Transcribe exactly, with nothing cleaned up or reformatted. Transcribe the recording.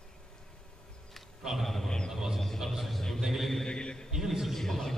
ක්‍රීඩාංගණයේ අනුවාසිත තරුණ ඉහළ සිටි පහළ.